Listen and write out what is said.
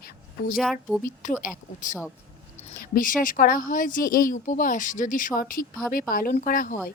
পূজার পবিত্র এক উৎসব। বিশ্বাস করা হয় যে এই উপবাস যদি সঠিকভাবে পালন করা হয়।